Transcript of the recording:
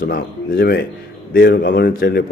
నిజమే, దేవుని గమనించండి.